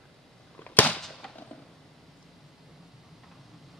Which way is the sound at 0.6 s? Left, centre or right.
Left.